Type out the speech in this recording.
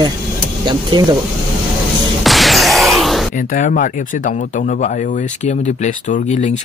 ꯌꯥꯝ ꯊꯦꯡꯗꯕ꯫ Entire mart ꯑꯦꯞꯁꯦ ꯗꯥꯎꯟꯂꯣꯗ ꯇꯧꯅꯕ iOSꯀꯤ ꯑꯃꯗꯤ ꯄ꯭ꯂꯦ ꯁ꯭ꯇꯣꯔꯒꯤ ꯂꯤꯡꯛ꯫